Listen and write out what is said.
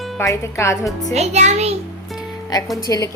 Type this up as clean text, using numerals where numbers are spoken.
বাড়িতে কাজ হচ্ছে। এখন ছেলেকে।